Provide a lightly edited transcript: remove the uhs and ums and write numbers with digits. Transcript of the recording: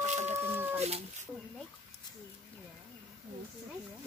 Kakagatin yung kamay.